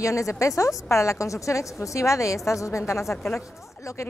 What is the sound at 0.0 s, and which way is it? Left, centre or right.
A woman's voice, left.